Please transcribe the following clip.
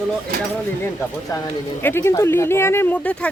এটা হলো লিলিয়ান কাপড়, চায়না লিলিয়ান। এটা কিন্তু লিলিয়ানের মধ্যে।